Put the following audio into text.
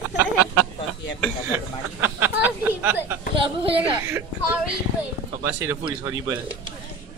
Horrible. Apa kau cakap? Horrible. Papa say the food is horrible.